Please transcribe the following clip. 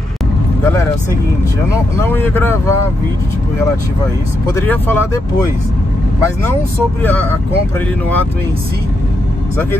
Galera, é o seguinte, eu não ia gravar vídeo tipo relativo a isso. Poderia falar depois, mas não sobre a compra ali no ato em si. Só que